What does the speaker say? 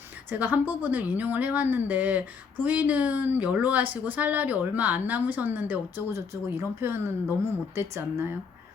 제가 한 부분을 인용을 해왔는데 부인은 연로하시고 살 날이 얼마 안 남으셨는데 어쩌고 저쩌고 이런 표현은 너무 못됐지 않나요?